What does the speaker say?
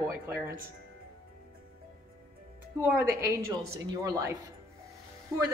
Boy, Clarence. Who are the angels in your life? Who are the